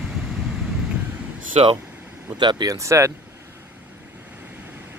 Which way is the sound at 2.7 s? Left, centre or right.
Right.